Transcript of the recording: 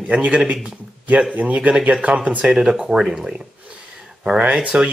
And you're going to get compensated accordingly. All right. So.